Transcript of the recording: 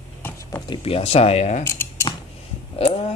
Seperti biasa ya.